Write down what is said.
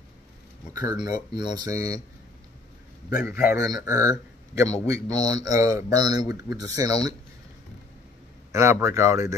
My curtain up, you know what I'm saying? Baby powder in the air. Got my wick blowing, burning with the scent on it. And I break all that down.